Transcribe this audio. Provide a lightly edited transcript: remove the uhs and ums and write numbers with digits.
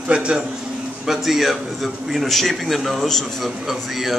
But the you know, shaping the nose of the